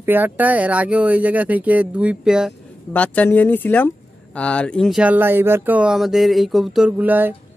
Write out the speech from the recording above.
পেয়ারটা এর আগেও এই জায়গা থেকে দুই পেয়ার বাচ্চা নিয়ে নিয়েছিলাম, আর ইনশাল্লাহ এবারকেও আমাদের এই কবুতরগুলায়।